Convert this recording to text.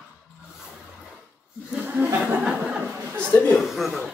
İstemiyor.